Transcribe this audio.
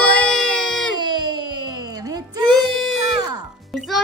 めっちゃ美味しそう。